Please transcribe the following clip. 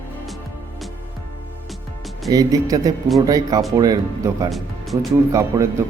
এই দিকটাতে পুরোটাই কাপড়ের দোকান, প্রচুর কাপড়ের দোকান।